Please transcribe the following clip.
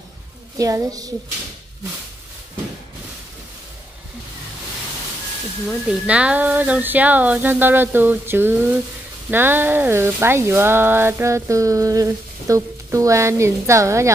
Chia đấy mới thì nó trong xíu trong đó là tu chữ nó bái vừa rồi tu tu nhìn giờ.